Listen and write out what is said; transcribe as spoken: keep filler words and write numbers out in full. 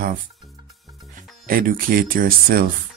Have. Educate yourself.